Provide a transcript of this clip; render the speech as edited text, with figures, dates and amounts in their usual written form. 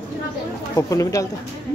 Popcorn भी डालते।